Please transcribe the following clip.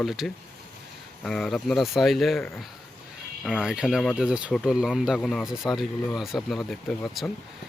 Quality. আর আপনারা চাইলে এখানে আমাদের যে ছোট লন্দাগুলো আছে, চারিগুলো আছে, আপনারা দেখতে পাচ্ছেন।